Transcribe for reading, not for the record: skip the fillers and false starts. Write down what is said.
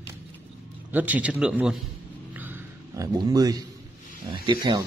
Rất chi chất lượng luôn. Đấy, 40. Đấy, tiếp theo.